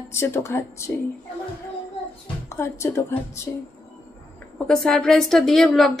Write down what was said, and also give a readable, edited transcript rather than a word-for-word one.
খাচ্ছে তো খাচ্ছেই, খাচ্ছে তো খাচ্ছেই। ওকে সারপ্রাইজটা দিয়ে ব্লগ।